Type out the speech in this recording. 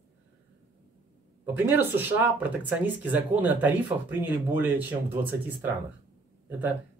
По примеру США, протекционистские законы о тарифах приняли более чем в 20 странах. Это